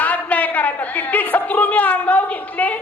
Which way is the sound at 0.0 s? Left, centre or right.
Left.